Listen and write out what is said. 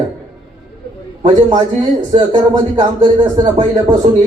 म्हणजे माझी सहकारामध्ये काम करीत असताना पहिल्यापासून.